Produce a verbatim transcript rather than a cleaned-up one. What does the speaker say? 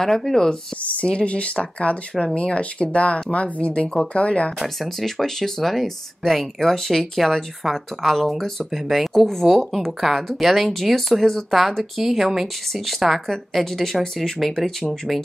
Maravilhoso. Cílios destacados pra mim, eu acho que dá uma vida em qualquer olhar. Parecendo cílios postiços, olha isso. Bem, eu achei que ela de fato alonga super bem, curvou um bocado. E além disso, o resultado que realmente se destaca é de deixar os cílios bem pretinhos, bem